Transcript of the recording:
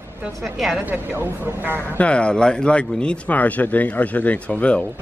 Dat heb je over elkaar. Nou ja, lijkt me niet, maar als jij denkt van wel.